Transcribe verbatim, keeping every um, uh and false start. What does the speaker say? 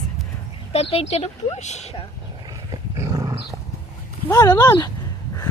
Tá tentando puxar. Bora, bora.